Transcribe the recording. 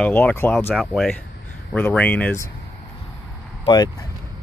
A lot of clouds that way where the rain is, but